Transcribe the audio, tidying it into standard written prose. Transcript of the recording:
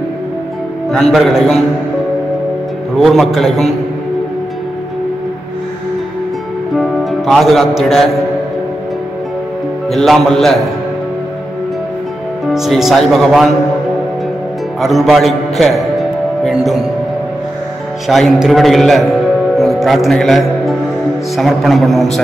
நண்பர்களையும் ஊர் மக்களையும் பாதுகாத்திட எல்லாம் வல்ல ஸ்ரீ சாய் பகவான் அருள்பாலிக்க வேண்டும். சாயின் திருவடிகளில் நமது பிரார்த்தனைகளை சமர்ப்பணம் பண்ணுவோம் சார்.